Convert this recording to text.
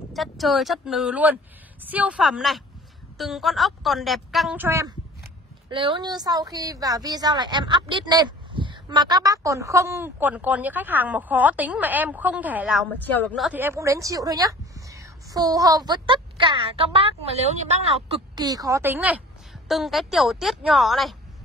Chất chơi chất nừ luôn. Siêu phẩm này. Từng con ốc còn đẹp căng cho em. Nếu như sau khi vào video này em update lên mà các bác còn không còn những khách hàng mà khó tính mà em không thể nào mà chiều được nữa thì em cũng đến chịu thôi nhá. Phù hợp với tất cả các bác mà nếu như bác nào cực kỳ khó tính này, từng cái tiểu tiết nhỏ này.